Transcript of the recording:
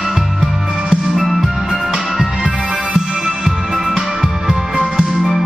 (no speech)